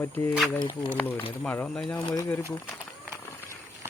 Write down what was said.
പറ്റി ഇതായി പോവുള്ളൂ. പിന്നെ ഒരു മഴ വന്നു കഴിഞ്ഞാൽ അവന്മാർ കയറി പോകും.